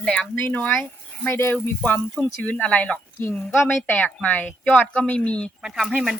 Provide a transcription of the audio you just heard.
แหลมน้อยๆ ไม่ได้มีความชุ่มชื้นอะไรหรอกกิ่งก็ไม่แตกใหม่ ยอดก็ไม่มีมันทำให้มัน